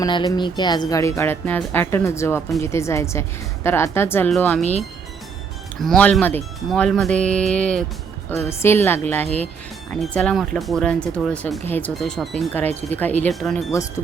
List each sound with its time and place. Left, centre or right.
0.0 s a woman's voice: centre
5.8 s a woman's voice: centre
13.7 s a woman's voice: centre